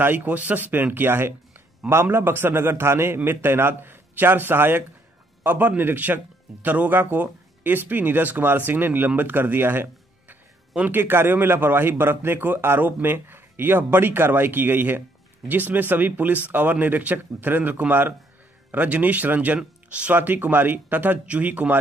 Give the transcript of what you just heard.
को सस्पेंड किया है। मामला बक्सर नगर थाने में तैनात 4 सहायक अपर निरीक्षक दरोगा को एसपी नीरज कुमार सिंह ने निलंबित कर दिया है। उनके कार्यों में लापरवाही बरतने को आरोप में यह बड़ी कार्रवाई की गई है, जिसमें सभी पुलिस अवर निरीक्षक धीरेन्द्र कुमार, रजनीश रंजन, स्वाति कुमारी तथा जूही कुमारी।